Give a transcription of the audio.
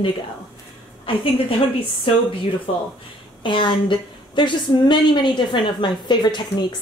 Indigo. I think that that would be so beautiful. And there's just many, many different of my favorite techniques.